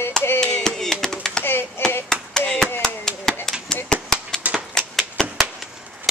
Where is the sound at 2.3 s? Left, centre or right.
Centre.